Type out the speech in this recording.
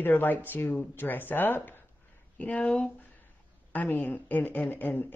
Either like to dress up, you know, I mean, in